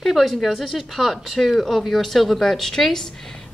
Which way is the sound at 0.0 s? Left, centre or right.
Centre.